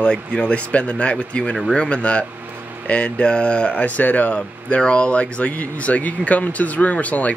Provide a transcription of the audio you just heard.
Like, you know, they spend the night with you in a room and that. And I said, they're all like, he's like, you can come into this room or something like